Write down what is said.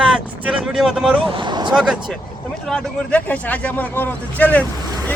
Challenge વિડીયોમાં તમારું સ્વાગત છે. તો મિત્રો, આ ડુંગર દેખાય છે. આજે અમારો કરવાનો છે ચેલેન્જ. એ.